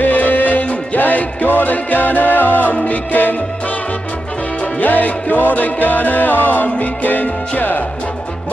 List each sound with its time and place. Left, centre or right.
0.0 s music: left
4.7 s music: left